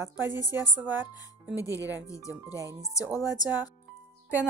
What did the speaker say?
Pozisiyası var. Ümid edirəm videom ürəyinizcə olacaq.